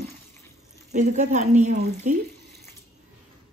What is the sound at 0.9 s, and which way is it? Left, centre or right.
A woman's voice, right.